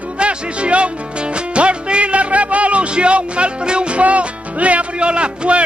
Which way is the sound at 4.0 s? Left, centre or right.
Right.